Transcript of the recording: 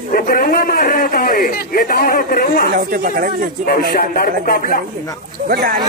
उकरौआ मार रहा था ये दाव है उकरौआ। बहुत शानदार मुकाबला।